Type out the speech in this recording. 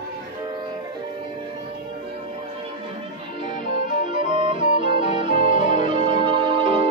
(no speech)